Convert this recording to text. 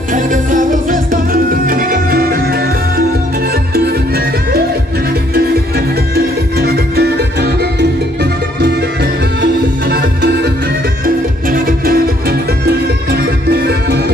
Ay, qué sabroso está.